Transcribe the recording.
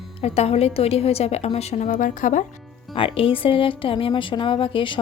আর তাহলে তৈরি হয়ে যাবে আমার সোনা বাবার খাবার। আর এই সেরেলাকটা আমি আমার সোনা বাবাকে।